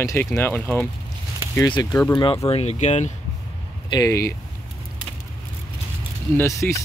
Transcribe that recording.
I'm taking that one home. Here's a Gerber Mount Vernon again, a Nascissa